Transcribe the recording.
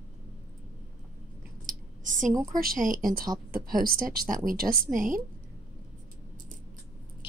Single crochet in top of the post stitch that we just made.